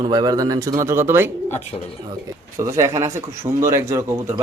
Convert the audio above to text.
ভাই বারদান নেন শুধুমাত্র কত ভাই? 800 টাকা। ওকে, তো দর্শক এখানে আছে খুব সুন্দর এক জোড়া কবুতর।